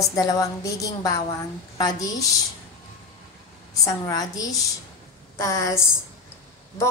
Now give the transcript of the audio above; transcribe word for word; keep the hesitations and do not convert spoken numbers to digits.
Dalawang biging bawang, radish, isang radish, tas.